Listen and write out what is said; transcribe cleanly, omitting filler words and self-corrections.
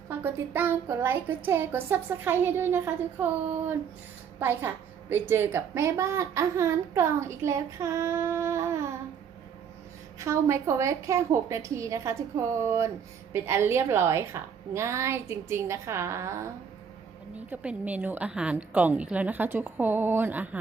ฝากกดติดตาม กดไลค์ กดแชร์ กด Subscribe ให้ด้วยนะคะทุกคน ไปค่ะ ไปเจอกับแม่บ้านอาหารกล่องอีกแล้วค่ะ เข้าไมโครเวฟแค่ 6 นาทีนะคะทุกคน เป็นอันเรียบร้อยค่ะ ง่ายจริงๆนะคะ วันนี้ก็เป็นเมนูอาหารกล่องอีกแล้วนะคะทุกคนอาหาร